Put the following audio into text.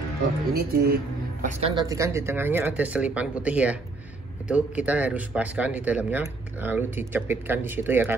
Oh, ini dipaskan tadi kan di tengahnya ada selipan putih ya. Itu kita harus paskan di dalamnya, lalu dicepitkan di situ ya.